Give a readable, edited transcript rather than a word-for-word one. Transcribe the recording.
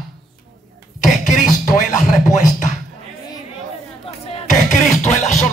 Que Cristo es la respuesta. Que Cristo es la solución.